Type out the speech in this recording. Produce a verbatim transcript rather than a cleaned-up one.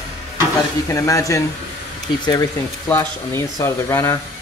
But if you can imagine, it keeps everything flush on the inside of the runner.